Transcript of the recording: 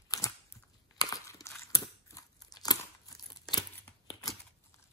(no speech)